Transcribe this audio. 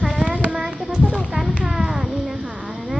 ค่ะนาน่าจะมาเก็บพัสดุกันค่ะ นี่นะคะนาน่า